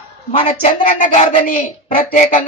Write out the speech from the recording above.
మన చంద్రన్న గారిదని ప్రత్యేకంగా.